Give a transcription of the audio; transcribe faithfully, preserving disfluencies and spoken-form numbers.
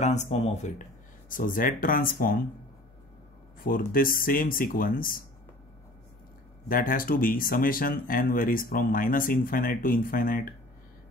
Transform of it. So Z transform for this same sequence, that has to be summation n varies from minus infinite to infinite.